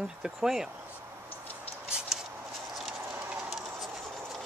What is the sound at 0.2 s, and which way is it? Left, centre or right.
Speech, centre.